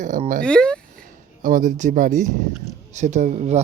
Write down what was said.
আমাদের যে বাড়ি সেটার।